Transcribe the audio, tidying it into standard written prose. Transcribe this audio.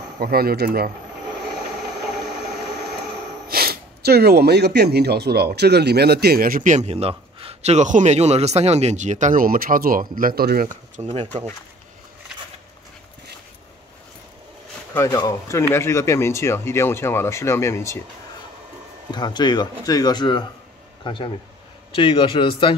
往上就正装。这是我们一个变频调速的，这个里面的电源是变频的，这个后面用的是三相电机，但是我们插座来到这边看，从这边转过来看一下啊，这里面是一个变频器啊，1.5千瓦的矢量变频器。你看这个是，看下面，这个是三。